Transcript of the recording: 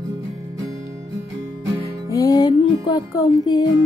Em qua công viên.